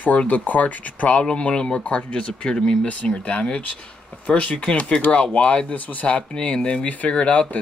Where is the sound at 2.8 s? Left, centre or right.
Left.